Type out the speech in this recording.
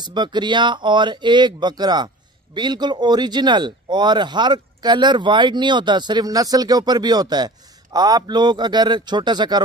बकरियां और एक बकरा बिल्कुल ओरिजिनल, और हर कलर वाइट नहीं होता, सिर्फ नस्ल के ऊपर भी होता है। आप लोग अगर छोटा सा।